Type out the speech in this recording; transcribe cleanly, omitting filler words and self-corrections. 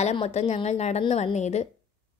മൊത്തം ഞങ്ങൾ നടന്നു വന്നേത്.